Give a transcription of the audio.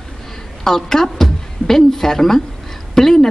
El cap ben ferma, plena.